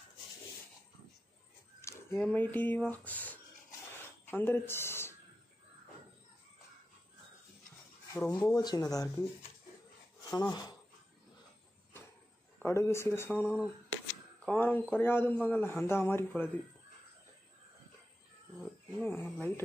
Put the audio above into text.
Mi TV box வந்துருச்சு. ரொம்பவும் சின்னதாக இருக்குது. ஆனால் கடுகு சிறுசானாலும் காரம் குறையாதும்பாங்கல்ல, அந்த மாதிரி போலது. என்ன லைட்.